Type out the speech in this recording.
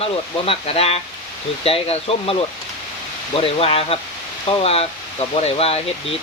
มาโลดบ่มักกะด่าถูกใจก็ชมมาโลด บ่ได้ว่าครับ เพราะว่าก็บ่ได้ว่าเฮ็ดดี